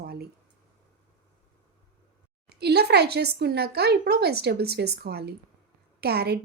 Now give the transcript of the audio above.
ఇలా ఫ్రై చేసుకున్నాక ఇప్పుడు వెజిటేబుల్స్ వేసుకోవాలి. క్యారెట్,